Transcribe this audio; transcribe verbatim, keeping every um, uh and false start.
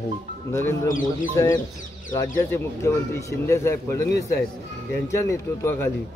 नरेंद्र मोदी साहेब, राज्याचे मुख्यमंत्री शिंदेसाहेब, फडणवीस साहेब यांच्या नेतृत्वाखाली.